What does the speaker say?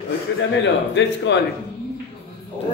Vou escolher a melhor. Você escolhe.